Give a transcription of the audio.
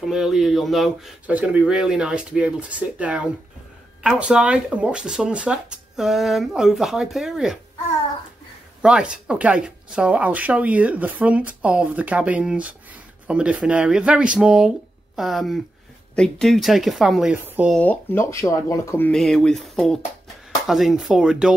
From earlier, you'll know. So it's going to be really nice to be able to sit down outside and watch the sunset over Hyperia. Right, okay, so I'll show you the front of the cabins from a different area. Very small. They do take a family of four. Not sure I'd want to come here with four, as in four adults.